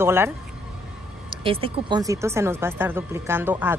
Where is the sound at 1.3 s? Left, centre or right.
Centre.